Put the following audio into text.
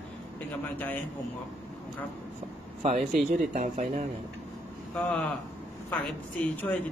เป็นกำลังใจให้ผมครับ ฝาก FC ช่วยติดตามไฟต์หน้าหน่อย ก็ฝาก FC ช่วย